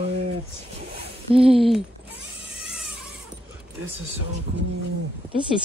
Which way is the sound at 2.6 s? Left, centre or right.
Centre.